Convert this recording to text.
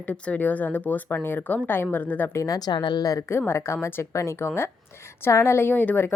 Tips videos வந்து post பண்ணியிருக்கோம். Time இருந்தது அப்படின்னா சேனலில் இருக்குது, மறக்காமல் செக் பண்ணிக்கோங்க. சேனலையும் இது வரைக்கும்.